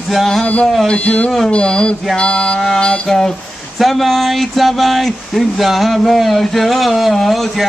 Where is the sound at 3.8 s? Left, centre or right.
Centre.